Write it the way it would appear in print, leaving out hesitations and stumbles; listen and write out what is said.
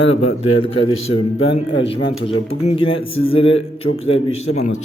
Merhaba değerli kardeşlerim, ben Ercüment Hoca. Bugün yine sizlere çok güzel bir işlem anlatacağım.